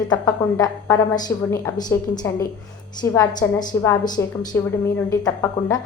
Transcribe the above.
తప్పకుండా పరమశివుని అభిషేకించండి. శివార్చన, శివాభిషేకం శివుడు మీ నుండి తప్పకుండా.